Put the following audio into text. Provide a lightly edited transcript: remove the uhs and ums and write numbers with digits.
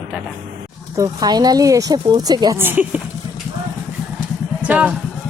Tata. তো finally এসে পৌঁছে গেছি। চলো।